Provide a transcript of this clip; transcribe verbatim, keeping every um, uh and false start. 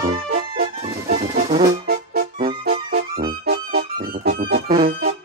(no speech)